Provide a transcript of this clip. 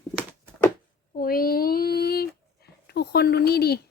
อุ้ย ทุกคนดูนี่ดิ